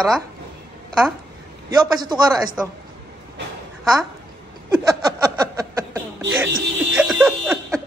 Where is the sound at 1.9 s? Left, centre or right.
Centre.